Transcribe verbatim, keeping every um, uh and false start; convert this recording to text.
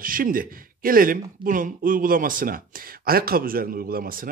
Şimdi gelelim bunun uygulamasına. Ayakkabı üzerinde uygulamasına.